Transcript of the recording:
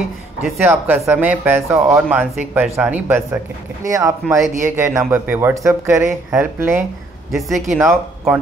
जिससे आपका समय, पैसा और मानसिक परेशानी बच सके। इसलिए आप हमारे दिए गए नंबर पे व्हाट्सअप करें, हेल्प लें, जिससे कि ना।